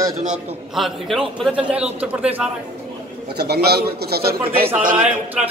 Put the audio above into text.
चुनाव तो। हाँ, कह रहा हूँ, पता चल जाएगा। उत्तर प्रदेश आ रहा है। अच्छा, बंगाल में कुछ उत्तर प्रदेश आ रहा है, उत्तराखंड।